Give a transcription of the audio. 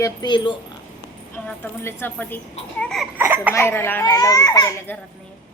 पेलो. मग आता म्हणले चपाती तर मायराला आणायला लावली पडायला घरात नाही.